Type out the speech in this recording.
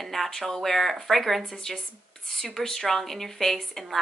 Natural, where fragrance is just super strong in your face and